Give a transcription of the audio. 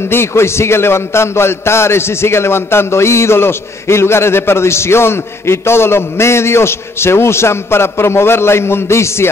Bendijo y sigue levantando altares y sigue levantando ídolos y lugares de perdición, y todos los medios se usan para promover la inmundicia.